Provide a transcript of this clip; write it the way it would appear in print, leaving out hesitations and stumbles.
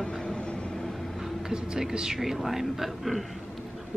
Because it's like a straight line, but.